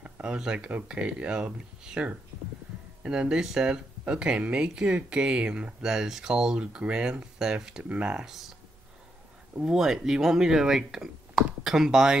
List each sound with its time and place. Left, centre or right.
0.0 s speech: centre
3.0 s speech: centre
8.3 s speech: centre
9.6 s speech: centre